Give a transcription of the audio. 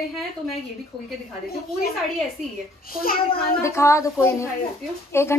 हैं तो मैं ये भी खोल के दिखा देती हूँ। पूरी साड़ी ऐसी ही है, खोल के दिखाना दिखा दो, कोई नहीं। दिखाई देती हूँ। एक।